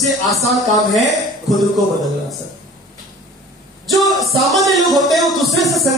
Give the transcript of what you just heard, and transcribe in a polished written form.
आसान काम है खुद को बदलना सर। जो सामान्य लोग होते हैं वो दूसरे से।